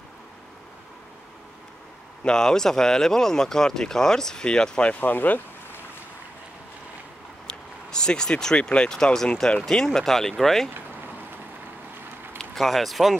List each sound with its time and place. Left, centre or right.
2.2 s speech: centre
5.0 s speech: left
7.4 s speech: centre
12.4 s speech: centre